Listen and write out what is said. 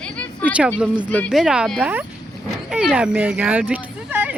Üç ablamızla beraber eğlenmeye geldik.